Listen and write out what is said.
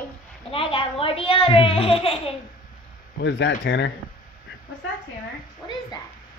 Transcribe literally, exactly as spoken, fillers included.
And I got more deodorant. What is that, Tanner? What's that, Tanner? What is that?